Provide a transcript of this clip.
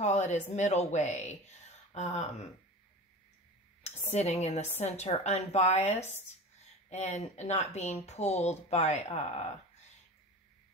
Call it is middle way, sitting in the center, unbiased and not being pulled by